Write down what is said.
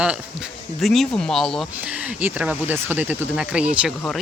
Днів мало. І треба буде сходити туди на краєчок гори.